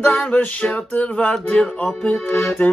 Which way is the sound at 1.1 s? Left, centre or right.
Centre.